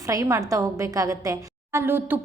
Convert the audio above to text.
Fry ಮಾಡ್ತಾ ಹೋಗಬೇಕಾಗತ್ತೆ. ಹಾಲು, ತುಪ್ಪ.